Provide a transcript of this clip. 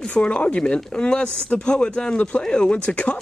For an argument, unless the poet and the player want to cuff.